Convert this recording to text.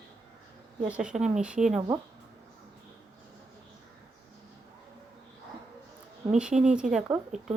পেঁয়াজটার সঙ্গে মিশিয়ে নেব। মিশিয়ে নিয়েছি দেখো, একটু।